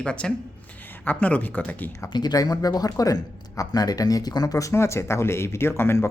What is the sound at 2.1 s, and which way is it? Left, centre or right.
Speech, left.